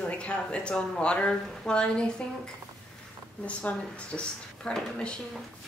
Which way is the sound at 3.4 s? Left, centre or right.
Centre.